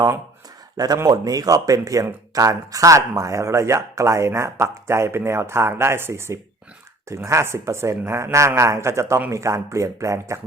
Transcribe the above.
อง และทั้งหมดนี้ก็เป็นเพียงการคาดหมายระยะไกลนะ ปักใจเป็นแนวทางได้ 40 ถึง 50%นะหน้างานก็จะต้องมีการเปลี่ยนแปลงจาก